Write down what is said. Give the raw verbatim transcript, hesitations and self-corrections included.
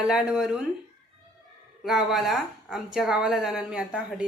मालाडवरून गावाला, आमच्या गावाला जाणार मी आता हडी.